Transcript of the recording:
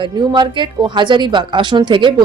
New market ও হাজারীবাগ আসন থেকে।